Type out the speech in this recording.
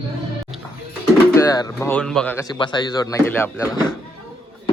तर भाऊन बघा कशी बसायची जोडणं केली आपल्याला.